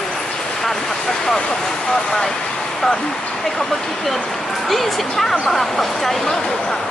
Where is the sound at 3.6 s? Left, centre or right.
Centre.